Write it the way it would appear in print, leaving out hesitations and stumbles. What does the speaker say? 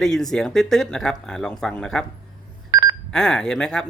ได้ยินเสียงตืดๆนะครับลองฟังนะครับ เห็นไหมครับ